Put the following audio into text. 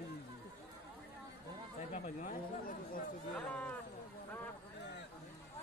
চার পা।